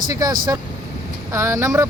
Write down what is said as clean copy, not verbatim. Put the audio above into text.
Sir नम्र.